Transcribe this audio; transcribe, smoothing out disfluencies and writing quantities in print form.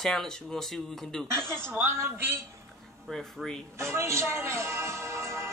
Challenge. We're gonna see what we can do. I just wanna be rent free. Appreciate it.